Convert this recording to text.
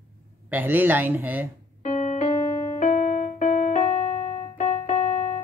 पहली लाइन है।